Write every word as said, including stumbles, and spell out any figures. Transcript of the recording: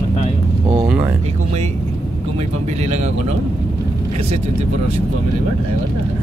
Na tayo. Oo nga eh. Eh kung may kung may pambili lang ako noon, kasi twenty-four hours yung Family Mart, ay wala.